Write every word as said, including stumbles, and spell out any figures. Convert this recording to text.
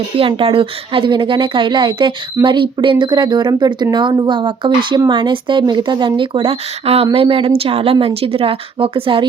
చెప్పి అంటాడు. అది వినగానే కైలా అయితే మరి ఇప్పుడు ఎందుకురా దూరం పెడుతున్నావు, నువ్వు ఆ ఒక్క విషయం మానేస్తే మిగతాదన్నీ కూడా ఆ అమ్మాయి మేడం చాలా మంచిదిరా, ఒకసారి.